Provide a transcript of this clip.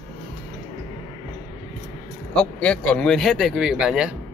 Ốc còn nguyên hết đây quý vị bạn nhé.